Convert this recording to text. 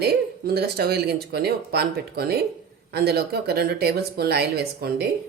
ముందుగా స్టవ్ వెలిగించుకొని ఒక పాన్ పెట్టుకొని అందులోకి ఒక 2 టేబుల్ స్పూన్ల ఆయిల్ వేసుకోండి.